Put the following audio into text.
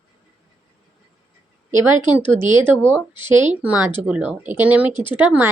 এবার কিন্তু দিয়ে দেবো সেই মাছগুলো। এখানে আমি কিছুটা।